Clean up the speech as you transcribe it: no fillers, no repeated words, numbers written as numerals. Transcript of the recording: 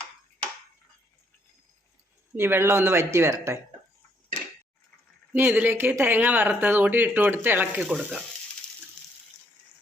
ഇനി വെള്ളം ഒന്ന് വറ്റി വരട്ടെ. ഇനി ഇതിലേക്ക് തേങ്ങ വറുത്തത് കൂടി ഇട്ട് കൊടുത്ത് ഇളക്കി കൊടുക്കാം.